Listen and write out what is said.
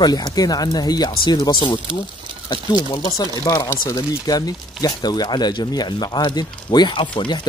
اللي حكينا عنها هي عصير البصل والثوم. الثوم والبصل عبارة عن صيدلية كاملة، يحتوي على جميع المعادن يحتوي.